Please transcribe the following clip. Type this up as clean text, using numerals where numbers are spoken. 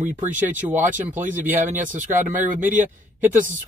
We appreciate you watching. Please, if you haven't yet subscribed to Married with Media, hit the subscribe.